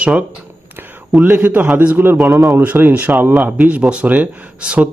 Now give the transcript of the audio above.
দর্শক, উল্লেখিত হাদিসগুলোর বর্ণনা অনুসারে ইনশাআল্লাহ 20 বছরে।